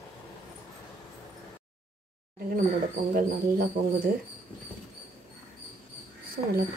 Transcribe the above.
பாருங்க, நம்மளோட பொங்கல் நல்லா பொங்குது. ஸோ நல்லா.